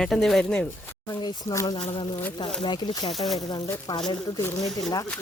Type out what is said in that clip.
ചേട്ടൻ ദേ വരുന്നേ ഉള്ളൂ. അപ്പം ഗൈസ്, നമ്മൾ നടന്നു ബാക്കിൽ ചേട്ടൻ വരുന്നുണ്ട്. പാലെടുത്ത് തീർന്നിട്ടില്ല.